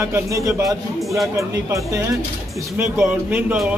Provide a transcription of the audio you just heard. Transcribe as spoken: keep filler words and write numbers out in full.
करने के बाद भी पूरा कर नहीं पाते हैं। इसमें गवर्नमेंट और।